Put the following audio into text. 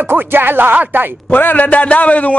Ku jeclaatay. Wareer dhadhaadhaabaydu.